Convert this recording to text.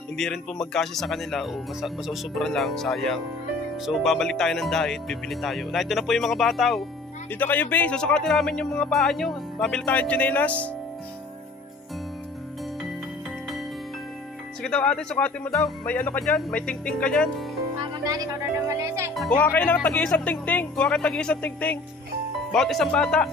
Hindi rin po magkasya sa kanila o masusobra lang, sayang. So babalik tayo ng diet, bibili tayo. Na ito na po yung mga bata oh. Dito kayo, be. Susukatin namin yung mga paa nyo. Babili tayo ng tsinelas. Sige daw ate, sukatin mo daw. May ano ka dyan? May tingting ka dyan. Kuha kayo ng tag-isang tingting. Kuha kayo tag-isang tingting. Bawat isang bata.